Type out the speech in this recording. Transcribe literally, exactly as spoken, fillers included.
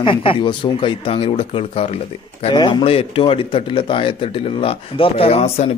നമുക്ക് ദിവസവും കൈത്താങ്ങിലൂടെ കേൾക്കാറുള്ളത്. കാരണം നമ്മൾ ഏറ്റവും അടിത്തട്ടിലെ താഴെത്തട്ടിലുള്ള പ്രയാസം.